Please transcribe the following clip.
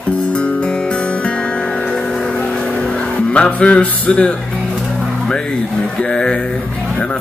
My first sip made me gag, and I